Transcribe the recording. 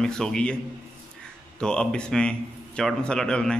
Mix हो गई है। तो अब इसमें चाट मसाला डालना है।